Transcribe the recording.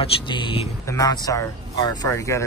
Much the mounts are far together.